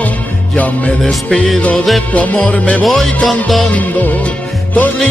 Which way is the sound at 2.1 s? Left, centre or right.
Left.